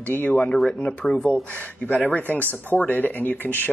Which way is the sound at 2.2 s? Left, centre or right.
Left.